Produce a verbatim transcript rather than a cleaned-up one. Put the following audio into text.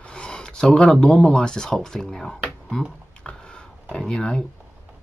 So we're gonna normalize this whole thing now. Hmm? And you know,